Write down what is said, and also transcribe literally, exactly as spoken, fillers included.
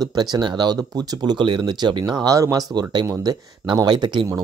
பிரச்சனை, அதாவது பூச்சி புழுக்கள் இருந்துச்சு அப்படின்னா ஆறு மாதத்துக்கு ஒரு டைம் வந்து நம்ம வயித்தை க்ளீன் பண்ணுவோம்.